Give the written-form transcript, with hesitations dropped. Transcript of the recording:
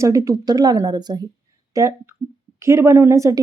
तूप तर लागणारच आहे. त्या खीर बनवण्यासाठी.